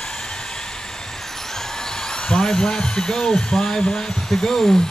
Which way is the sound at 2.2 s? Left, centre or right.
Centre.